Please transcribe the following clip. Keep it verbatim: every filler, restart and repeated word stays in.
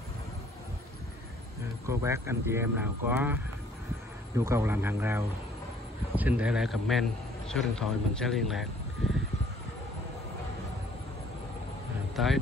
À, cô bác anh chị em nào có nhu cầu làm hàng rào xin để lại comment số điện thoại, mình sẽ liên lạc. À, tới.